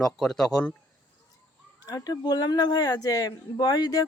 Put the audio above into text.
Knock করে তখন? ওটা বললাম না ভাইয়া যে বয়স দিয়ে।